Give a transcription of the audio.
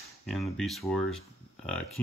And the Beast Wars King.